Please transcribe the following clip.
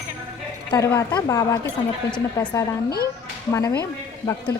తరువాత బాబాకి సమర్పించిన ప్రసాదాన్ని మనమే భక్తులు.